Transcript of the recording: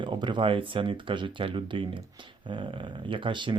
Обривається нитка життя людини, яка ще не